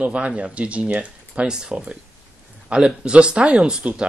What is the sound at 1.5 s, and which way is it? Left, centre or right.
Speech, centre.